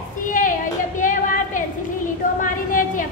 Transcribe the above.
છીએ. અહીંયા બે વાર પેન્સિલની લીટો મારીને.